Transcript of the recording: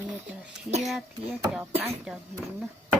Yog cov siab thiab cov plab cov hnyuv na.